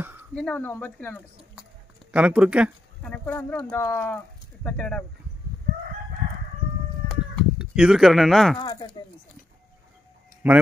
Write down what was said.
ಇಲ್ಲಿಂದ ಒಂದು 9 kilometre sir. ಕನಕಪುರಕ್ಕೆ? Kanakapura ಅಂದರೆ ಒಂದು 22 ಆಗುತ್ತೆ. ಇದ್ರ ಕಾರಣನಾ? ಹಾಂ, ಸರ್. ಮನೆ.